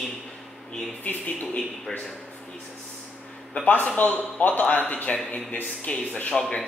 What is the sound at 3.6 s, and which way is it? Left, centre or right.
A man's voice, left.